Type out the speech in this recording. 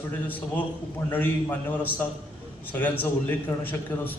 व्यासपीठाच्या समोर खूप मंडळी मान्यवर असतात, सगळ्यांचा उल्लेख करणं शक्य नसतो.